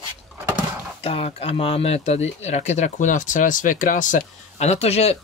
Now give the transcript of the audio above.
Tak a máme tady Rocket Raccoona v celé své kráse. A na to, že